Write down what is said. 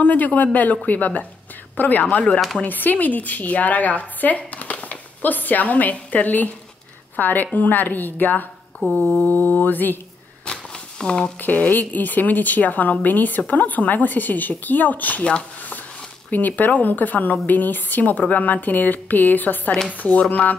Oh mio Dio, com'è bello qui, vabbè. Proviamo allora con i semi di chia, ragazze. Possiamo metterli, fare una riga così. Ok, i semi di chia fanno benissimo. Poi non so mai come si dice, chia o chia. Quindi però comunque fanno benissimo proprio a mantenere il peso, a stare in forma.